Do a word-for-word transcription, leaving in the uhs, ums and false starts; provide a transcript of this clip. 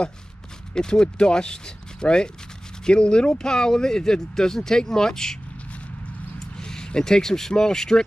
Into a dust, right? Get a little pile of it. It doesn't take much. And take some small strips.